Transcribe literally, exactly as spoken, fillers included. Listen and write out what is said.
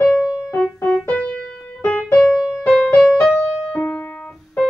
(no speech)